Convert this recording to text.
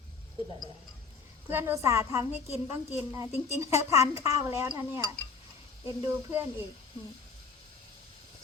ติดอะไร เพื่อนอุตส่าห์ทำให้กินต้องกินนะจริง ๆ แล้วทานข้าวแล้วนะเนี่ย เอ็นดูเพื่อนอีกนี่